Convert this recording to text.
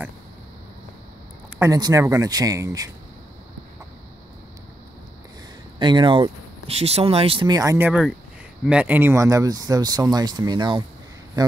And it's never going to change. And, you know, she's so nice to me. I never met anyone that was so nice to me, you know.